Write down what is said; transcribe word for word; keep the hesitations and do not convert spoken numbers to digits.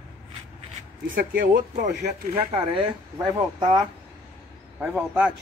Isso aqui é outro projeto do Jacaré. Vai voltar. Vai voltar.